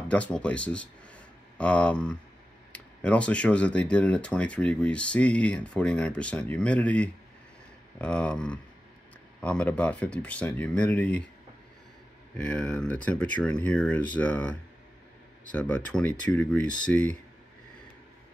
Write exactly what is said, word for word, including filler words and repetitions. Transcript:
Decimal places. Um, it also shows that they did it at twenty-three degrees C and forty-nine percent humidity. Um, I'm at about fifty percent humidity, and the temperature in here is, uh, it's at about twenty-two degrees C.